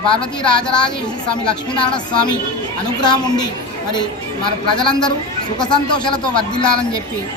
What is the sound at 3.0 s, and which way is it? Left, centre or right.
Speech, centre.